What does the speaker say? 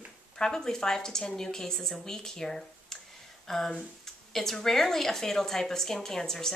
Probably 5 to 10 new cases a week here. It's rarely a fatal type of skin cancer, so